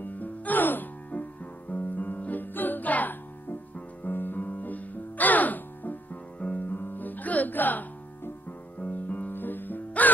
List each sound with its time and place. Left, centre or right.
0.0 s music: left